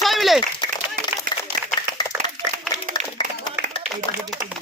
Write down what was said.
সবাই মিলে।